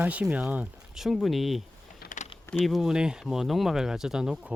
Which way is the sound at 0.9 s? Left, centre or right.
Centre.